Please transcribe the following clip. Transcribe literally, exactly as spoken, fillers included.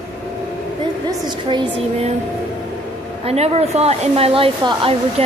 This, this is crazy, man. I never thought in my life uh, I would get.